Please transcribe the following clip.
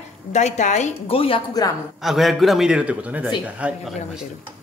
だいたい500グラム。あ、500グラム入れるってことね、大体。はい、わかりました。